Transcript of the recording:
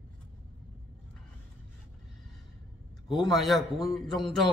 Kuv mas yog kuv zoo nraug.